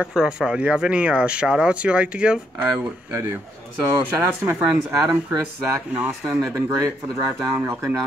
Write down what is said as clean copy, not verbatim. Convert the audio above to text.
Profile. Do you have any shout outs you like to give? I do. So shout outs to my friends Adam, Chris, Zach, and Austin. They've been great for the drive down. We all came down.